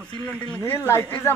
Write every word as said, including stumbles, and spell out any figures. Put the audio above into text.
নীল লাইটটি।